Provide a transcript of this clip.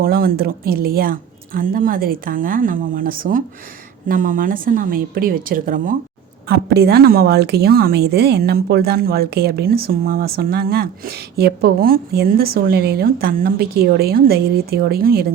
முளம் வந்துடும் இல்லையா? அந்த மாதிரி தாங்க நம்ம மனசும். நம்ம மனசை நாம் எப்படி வச்சுருக்கிறோமோ அப்படி தான் நம்ம வாழ்க்கையும் அமையுது. எண்ணம் போல் தான் வாழ்க்கை அப்படின்னு சும்மாவா சொன்னாங்க? எப்போவும் எந்த சூழ்நிலையிலும் தன்னம்பிக்கையோடையும் தைரியத்தையோடையும் இருங்க.